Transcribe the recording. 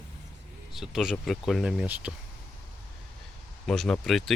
Це тоже прикольне место. Можна прийти.